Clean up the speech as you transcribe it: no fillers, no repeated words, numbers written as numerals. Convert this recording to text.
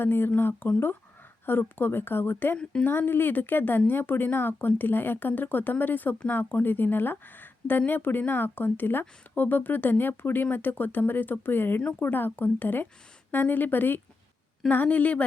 ನೀರನ್ನ ಹಾಕ್ಕೊಂಡು ರುಬ್ಕೋಬೇಕಾಗುತ್ತೆ. ನಾನಿಲ್ಲಿ ಇದಕ್ಕೆ ಧನಿಯಾ ಪುಡಿನ ಹಾಕ್ಕೊತಿಲ್ಲ, ಯಾಕಂದರೆ ಕೊತ್ತಂಬರಿ ಸೊಪ್ಪನ್ನ ಹಾಕ್ಕೊಂಡಿದ್ದೀನಲ್ಲ, ಧನಿಯಾ ಪುಡಿನ ಹಾಕ್ಕೊತಿಲ್ಲ. ಒಬ್ಬೊಬ್ಬರು ಧನಿಯಾ ಪುಡಿ ಮತ್ತು ಕೊತ್ತಂಬರಿ ಸೊಪ್ಪು ಎರಡನ್ನೂ ಕೂಡ ಹಾಕ್ಕೊತಾರೆ. ನಾನಿಲ್ಲಿ ಬರೀ.